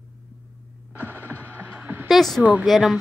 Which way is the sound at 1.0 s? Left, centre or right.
Right.